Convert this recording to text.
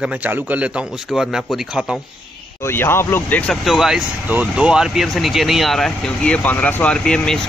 मैं चालू कर लेता हूँ, उसके बाद मैं आपको दिखाता हूँ। तो यहाँ आप लोग देख सकते हो गाइस, तो 2 RPM से नीचे नहीं आ रहा है, क्योंकि ये 1500 RPM में।